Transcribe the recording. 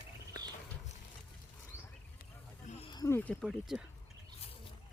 નીચે પડી છે.